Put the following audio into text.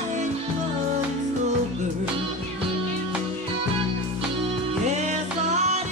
But it's over. Yes, I.